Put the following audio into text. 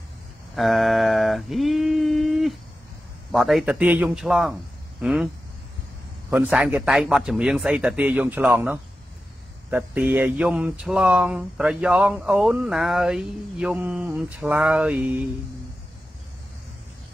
អឺហ៊ីបត់អីតទាយំឆ្លងហ៊ុនសែនគេតែងបត់ចម្រៀងស្អីតទាយំឆ្លងនោះតទាយំឆ្លងត្រយងអូនណាយយំឆ្លើយ។